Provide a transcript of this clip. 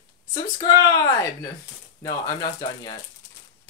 Subscribe! No, I'm not done yet.